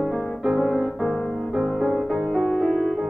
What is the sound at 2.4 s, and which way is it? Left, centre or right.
Music, centre.